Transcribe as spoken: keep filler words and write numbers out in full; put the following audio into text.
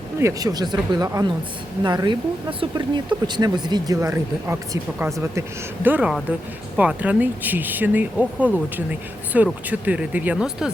Ну, якщо вже зробила анонс на рибу на супердні, то почнемо з відділа риби. Акції показувати. Дорадо патраний, чищений, охолоджений сорок чотири дев'яносто.